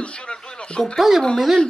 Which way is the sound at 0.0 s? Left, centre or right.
Left.